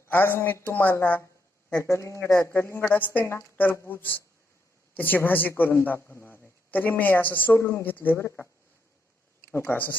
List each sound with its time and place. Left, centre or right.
0.1 s speech: left
1.7 s speech: left
2.8 s speech: left
7.6 s speech: left
7.9 s speech: left
8.1 s speech: left
9.5 s speech: left